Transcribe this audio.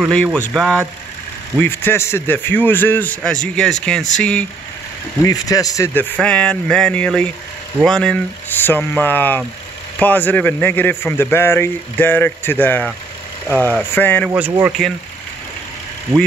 Relay was bad. We've tested the fuses, as you guys can see. We've tested the fan manually, running some positive and negative from the battery direct to the fan. It was working. We